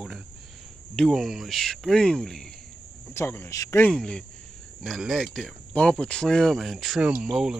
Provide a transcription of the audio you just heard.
Do on extremely, I'm talking extremely neglected bumper trim and trim molding.